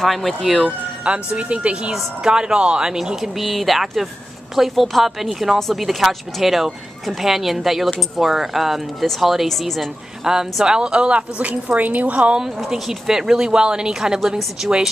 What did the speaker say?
Time with you. So we think that he's got it all. I mean, he can be the active, playful pup, and he can also be the couch potato companion that you're looking for this holiday season. So Olaf is looking for a new home. We think he'd fit really well in any kind of living situation.